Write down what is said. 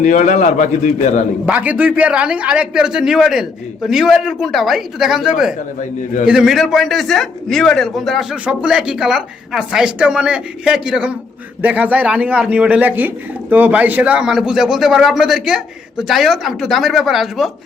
New adult আর বাকি দুই pair running. বাকি দুই পেয়ার রানিং আর এক পেয়ার হচ্ছে নিউ অ্যাডেল। তো নিউ অ্যাডেল কোনটা ভাই, একটু দেখান যাবে? মাঝখানে ভাই new এই যে মিডল পয়েন্ট হচ্ছে নিউ অ্যাডেল। বন্ধুরা, আসলে সবগুলো একই কালার আর সাইজটাও মানে একই রকম দেখা যায়, রানিং আর নিউ অ্যাডেল একই। তো ভাই সেটা মানে বুঝে বলতে পারবে আপনাদেরকে। তো যাই হোক, আমি একটু দামের ব্যাপারে আসবো।